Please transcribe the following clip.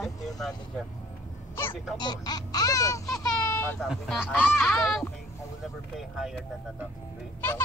Your manager. Hindi tapos. Sabi niya, okay, I will never pay higher than the.